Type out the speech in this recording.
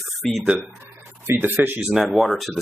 feed the fishies and add water to the